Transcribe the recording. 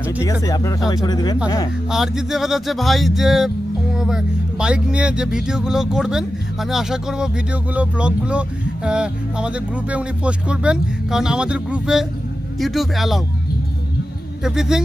ঠিক আছে, আপনারা সবাই করে দিবেন। হ্যাঁ। আর দ্বিতীয় কথা হচ্ছে ভাই, যে বাইক নিয়ে যে ভিডিওগুলো করবেন, আমি আশা করব ভিডিওগুলো, ব্লগগুলো আমাদের গ্রুপে উনি পোস্ট করবেন, কারণ আমাদের গ্রুপে YouTube allow everything.